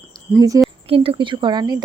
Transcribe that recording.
নিজে, কিন্তু কিছু করার নেই।